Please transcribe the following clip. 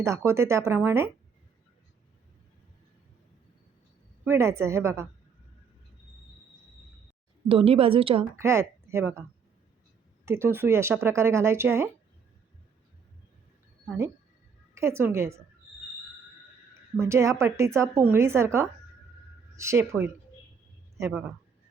दाखवते त्याप्रमाणे विणायचं आहे. हे बघा, दोन्ही बाजूच्या खळ्या आहेत. हे बघा, तिथून सुई अशा प्रकारे घालायची आहे आणि खेचून घ्यायचं, म्हणजे ह्या पट्टीचा पुंगळीसारखा शेप होईल. हे बघा.